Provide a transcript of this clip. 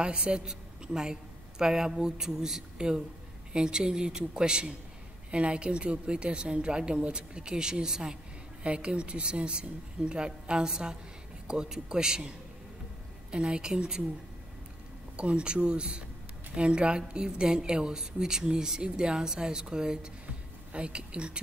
I set my variable to 0 and change it to question, and I came to operators and drag the multiplication sign. I came to sensing and drag answer equal to question, and I came to controls and drag if then else, which means if the answer is correct, I came to.